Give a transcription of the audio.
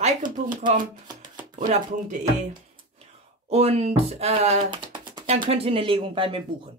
Reike.com oder .de und dann könnt ihr eine Legung bei mir buchen.